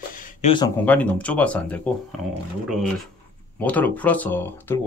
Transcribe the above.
여기선 공간이 너무 좁아서 안 되고 이거를 모터를 풀어서 들고.